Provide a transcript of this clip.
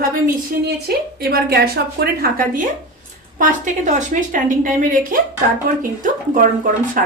ভাবে মিশিয়ে নিয়েছি। এবার গ্যাস অফ করে ঢাকা দিয়ে 5 থেকে 10 মিনিট স্ট্যান্ডিং টাইমে রেখে তারপর কিন্তু গরম গরম।